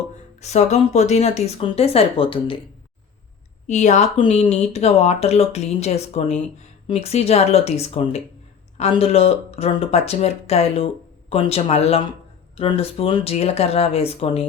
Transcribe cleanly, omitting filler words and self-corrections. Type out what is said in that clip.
సగం పుదీనా తీసుకుంటే సరిపోతుంది. ఈ ఆకుని నీట్గా వాటర్లో క్లీన్ చేసుకొని మిక్సీ జార్లో తీసుకోండి. అందులో 2 పచ్చిమిరపకాయలు, కొంచెం అల్లం, 2 స్పూన్లు జీలకర్ర వేసుకొని.